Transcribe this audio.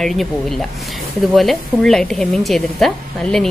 അഴിഞ്ഞു പോവില്ല. ഇതുപോലെ ഫുള്ളായിട്ട് ഹെമ്മിങ് ചെയ്തെടുത്താൽ നല്ല.